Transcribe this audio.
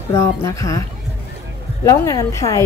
รอบๆนะคะ แล้วงานไทย